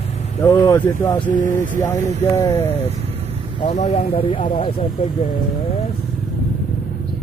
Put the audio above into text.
Tuh situasi siang ini guys. Ono yang dari arah SMP guys.